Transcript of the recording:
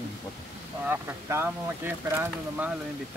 Ah, pues estamos aquí esperando nomás a los invitados.